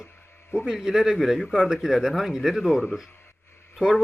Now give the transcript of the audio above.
Bu bilgilere göre yukarıdakilerden hangileri doğrudur? Torba.